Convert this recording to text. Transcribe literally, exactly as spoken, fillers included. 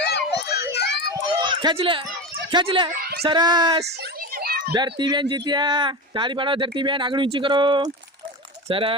ખેંચ લે, ખેંચ લે. સરસ, ધરતીબેન જીત્યા. તાળી પાડો ધરતીબેન, આગળ ઊંચી કરો. સરસ.